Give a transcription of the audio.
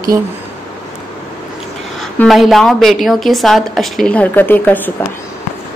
की महिलाओं बेटियों के साथ अश्लील हरकतें कर चुका है।